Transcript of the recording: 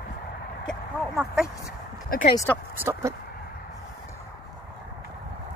Get out of my face. Okay, stop, stop.